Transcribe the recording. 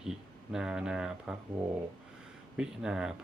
nānābhāvo vinābhāvo.